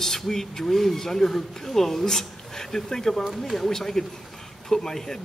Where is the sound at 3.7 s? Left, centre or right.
Centre.